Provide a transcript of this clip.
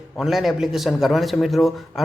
Online application કરવાની છે મિત્રો.